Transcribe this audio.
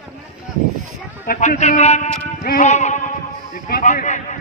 25 run Rahul एक बार फिर।